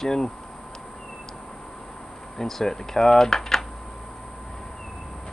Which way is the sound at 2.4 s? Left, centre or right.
Centre.